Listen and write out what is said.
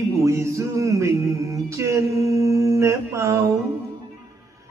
Bụi dương mình trên nếp áo.